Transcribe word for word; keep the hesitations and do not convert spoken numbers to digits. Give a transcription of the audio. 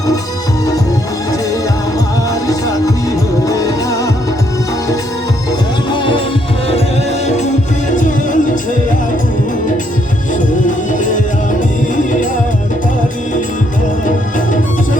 তুমি যে আমার সাথী হলে না, এমন করে বুকে জ্বলছে আগুন, সইতে আমি আর পারি না।